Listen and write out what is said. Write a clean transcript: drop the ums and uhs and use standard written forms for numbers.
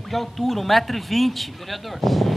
De altura, 1,20 m. Vereador.